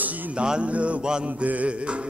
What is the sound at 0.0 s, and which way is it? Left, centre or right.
Music, right.